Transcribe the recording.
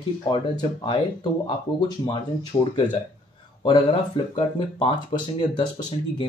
कि ऑर्डर जब आए तो वो आपको कुछ मार्जिन छोड़ कर जाए। और अगर आप फ्लिपकार्ट में 5% या 10% की गेन।